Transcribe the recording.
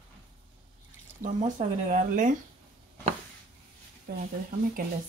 Vamos a agregarle, espérate, déjame que les